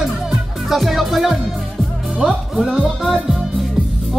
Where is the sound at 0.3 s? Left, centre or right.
Centre.